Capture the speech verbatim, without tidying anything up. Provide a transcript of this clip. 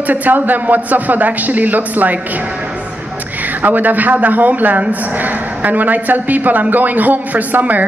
To tell them what Safed actually looks like. I would have had a homeland, and when I tell people I'm going home for summer,